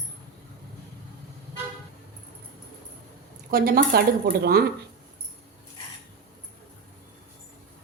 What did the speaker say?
கொஞ்சமாக கடுகு போட்டுக்கலாம்.